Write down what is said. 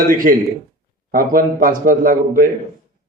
देखील आपण 5-5 लाख रुपये.